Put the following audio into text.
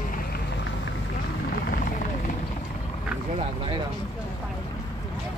Có làm đây đâu.